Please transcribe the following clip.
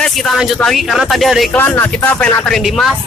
Guys, kita lanjut lagi karena tadi ada iklan. Nah, kita pengen anterin Dimas.